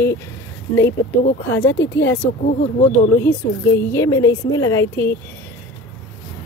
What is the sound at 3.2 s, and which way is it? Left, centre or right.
A woman's voice, centre.